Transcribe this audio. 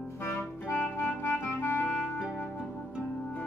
(no speech)